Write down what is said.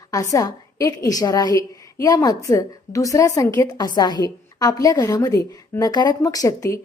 असा एक इशारा आहे. यामागचं दुसरा संकेत असा आहे, आपल्या घरामध्ये नकारात्मक शक्ती.